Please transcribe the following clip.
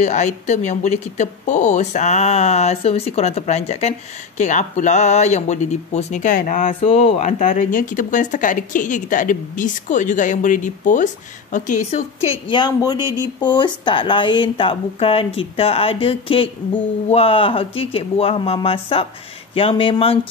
Item yang boleh kita post. So mesti korang terperanjat kan, kek apalah yang boleh di post ni kan. So antaranya kita bukan setakat ada kek je, kita ada biskut juga yang boleh di post. Okey, so kek yang boleh di post tak lain tak bukan, kita ada kek buah. Okey, kek buah Mama Sap yang memang